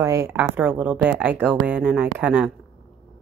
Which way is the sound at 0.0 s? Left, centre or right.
Centre.